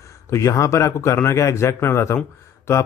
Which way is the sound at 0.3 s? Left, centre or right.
Left.